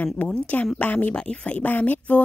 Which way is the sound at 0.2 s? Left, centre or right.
Left.